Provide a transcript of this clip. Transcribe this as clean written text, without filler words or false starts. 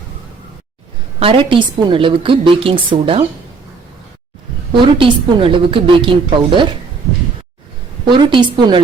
அரை டீஸ்பூன் அளவுக்கு baking soda, 1 teaspoon அளவுக்கு baking powder, 1 teaspoon.